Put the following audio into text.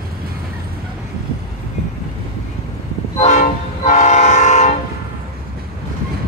(no speech)